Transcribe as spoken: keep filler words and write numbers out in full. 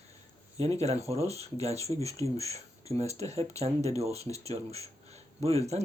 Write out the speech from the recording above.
Yeni gelen horoz genç ve güçlüymüş. Kümeste hep kendi dediği olsun istiyormuş. Bu yüzden.